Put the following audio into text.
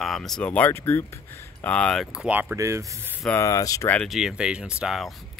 This is a large group, cooperative strategy invasion style.